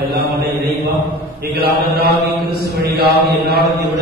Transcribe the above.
எல்லாம் வல்ல இறைவா, எங்கள் ஆண்டவராகிய கிறிஸ்து வழியாக எல்லா.